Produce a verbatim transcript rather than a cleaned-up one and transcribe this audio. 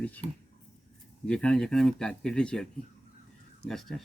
দিচ্ছি যেখানে যেখানে আমি কেটেছি আর কি গাছটা।